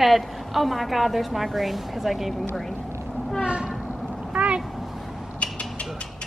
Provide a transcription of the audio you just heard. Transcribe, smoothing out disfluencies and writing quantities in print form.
Said, oh my God, there's my green, because I gave him green. Hi. Hi.